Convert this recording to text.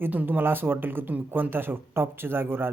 इथून तुम्हाला असं वाटेल की तुम्ही कोणत्या अशा टॉपच्या जागेवर आले.